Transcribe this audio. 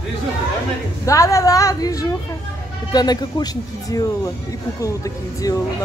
Да-да-да, движуха. Это она кокошники делала и куколу такие делала.